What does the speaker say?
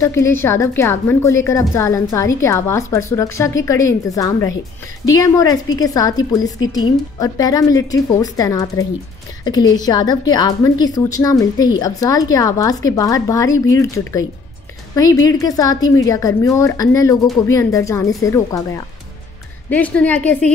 अखिलेश यादव के आगमन को लेकर अफजाल अंसारी के आवास पर सुरक्षा के कड़े इंतजाम रहे। डीएम और एसपी के साथ ही पुलिस की टीम और पैरामिलिट्री फोर्स तैनात रही। अखिलेश यादव के आगमन की सूचना मिलते ही अफजाल के आवास के बाहर भारी भीड़ जुट गई। वहीं भीड़ के साथ ही मीडिया कर्मियों और अन्य लोगों को भी अंदर जाने से रोका गया। देश दुनिया के ऐसी।